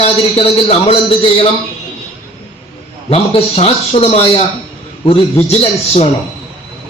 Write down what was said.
ാതിരിക്കണമെങ്കിൽ നമ്മൾ എന്ത് ചെയ്യണം? നമുക്ക് ശാശ്വതമായ ഒരു വിജിലൻസ് വേണം.